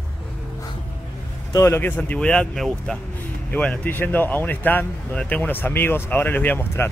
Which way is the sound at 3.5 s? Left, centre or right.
Left.